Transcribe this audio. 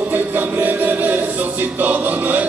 Enjambre de besos y todo.